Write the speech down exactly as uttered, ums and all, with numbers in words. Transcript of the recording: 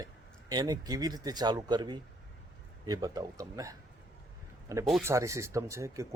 એને કેવી રીતે ચાલુ કરવી એ બતાવું તમને. અને બહુ જ સારી સિસ્ટમ છે કે.